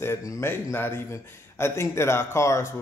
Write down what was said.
That may not even, I think that our cars will.